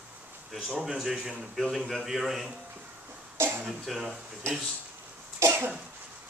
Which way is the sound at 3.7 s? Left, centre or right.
Centre.